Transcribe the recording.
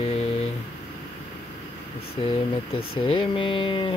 CMTCM.